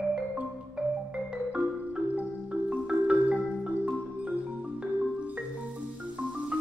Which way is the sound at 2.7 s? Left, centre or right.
Right.